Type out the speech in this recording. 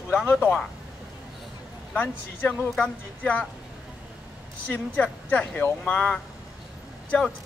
厝通好蹛。咱市政府敢真正心遮雄吗？才有。